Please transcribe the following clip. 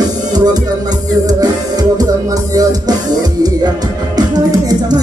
กลัวเพื่อนมันเยอะกลัวเพื่อนมันเยอะก็ตัวเดียวใครจะไม่